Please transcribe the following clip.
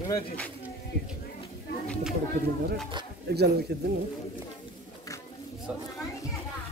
Photo खिच्नु पऱ्यो, एकजनाले खिचिदिनु न।